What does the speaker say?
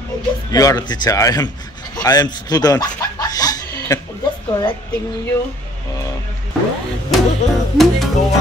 You are a teacher. I am student. I'm just correcting you.